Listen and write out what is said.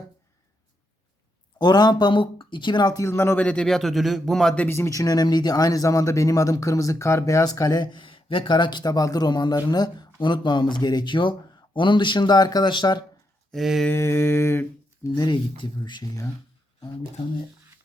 Orhan Pamuk 2006 yılında Nobel Edebiyat Ödülü. Bu madde bizim için önemliydi. Aynı zamanda Benim Adım Kırmızı Kar, Beyaz Kale ve Kara Kitap adlı romanlarını unutmamamız gerekiyor. Onun dışında arkadaşlar nereye gitti bu şey ya? Bir tane.